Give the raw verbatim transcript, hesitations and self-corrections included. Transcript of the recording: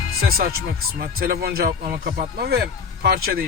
Ses açma kısmı, telefon cevaplama kapatma ve parça değiştirme.